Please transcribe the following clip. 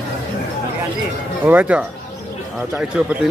Oh, itu. Ah, Cak Ijo betina.